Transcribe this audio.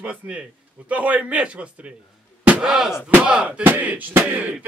Мацней, у того і меч вострей. Раз, два, три, четыре.